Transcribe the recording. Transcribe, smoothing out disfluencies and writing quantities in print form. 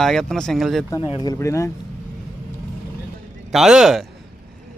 లాగేస్తున్నా, single చేస్తాను. ఎక్కడికి వెళ్ళిపోయినా కాదు.